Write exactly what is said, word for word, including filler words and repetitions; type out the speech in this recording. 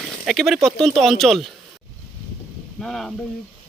একেবারে প্রত্যন্ত অঞ্চল। না না, আমরা।